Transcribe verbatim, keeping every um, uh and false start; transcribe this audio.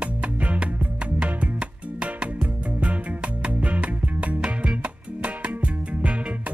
(no speech)